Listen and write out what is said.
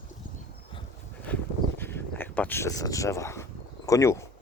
Jak patrzę za drzewa. Koniu.